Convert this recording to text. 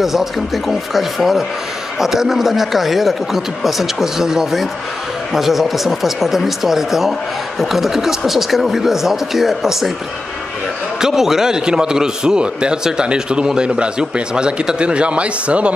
Exalta que não tem como ficar de fora. Até mesmo da minha carreira, que eu canto bastante coisa dos anos 90, mas o Exaltasamba faz parte da minha história. Então, eu canto aquilo que as pessoas querem ouvir do Exalta, que é para sempre. Campo Grande, aqui no Mato Grosso do Sul, terra do sertanejo, todo mundo aí no Brasil pensa, mas aqui tá tendo já mais samba.